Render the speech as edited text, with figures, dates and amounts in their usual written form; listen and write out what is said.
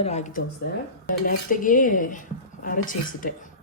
ராகி தோசை நேற்றுக்கே அரைச்சி வச்சுட்டேன்.